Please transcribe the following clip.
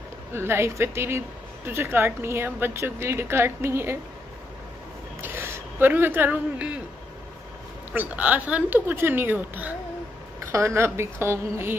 Life है तेरी, तुझे काटनी है, बच्चों के लिए काटनी है, पर मैं करूँगी। आसान तो कुछ नहीं होता। खाना भी खाऊंगी।